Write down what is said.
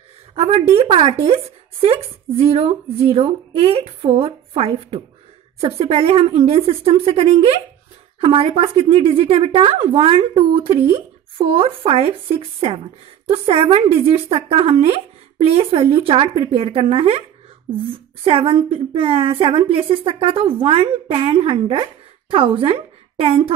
Our D part is 6008452। सबसे पहले हम इंडियन सिस्टम से करेंगे। हमारे पास कितनी डिजिट है बेटा? 1 2 3 4 5 6 7। तो 7 डिजिट्स तक का हमने place value chart prepare करना है। 7 प्लेसेस तक का, तो 1 10 100 1000 10,000।